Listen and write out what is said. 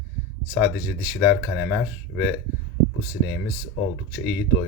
Sadece dişiler kan emer ve bu sineğimiz oldukça iyi doymuş.